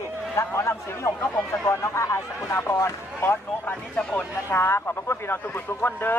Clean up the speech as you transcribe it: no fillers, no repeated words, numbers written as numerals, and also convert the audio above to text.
รักหมอลำเสียงวิหกนกพงศกรน้องอาอายสกุณาพรบอสโนพานิชพลนะคะ ขอบพระคุณพี่น้องทุกคนทุกคนเด้อ